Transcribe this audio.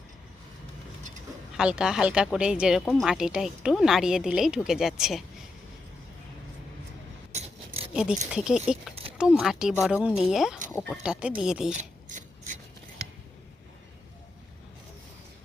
হালকা হালকা করে যেরকম মাটিটা একটু নাড়িয়ে দিলেই ঢুকে যাচ্ছে। এদিক থেকে একটু মাটি বরং নিয়ে ওপরটাতে দিয়ে দিই।